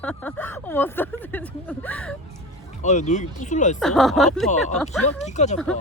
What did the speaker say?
어, 마사지 해준 아, 야, 너 여기 부술라 했어? 아, 아파. 아, 귀까지 아파.